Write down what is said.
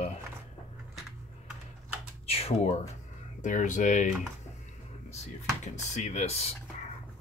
Chore. There's a, let's see if you can see this.